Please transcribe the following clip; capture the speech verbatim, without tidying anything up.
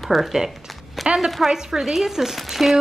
Perfect. And the price for these is two.